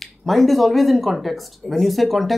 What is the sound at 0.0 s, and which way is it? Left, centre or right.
Speech, centre.